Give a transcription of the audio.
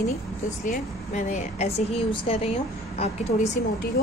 नहीं, तो इसलिए मैंने ऐसे ही यूज़ कर रही हूँ। आपकी थोड़ी सी मोटी हो।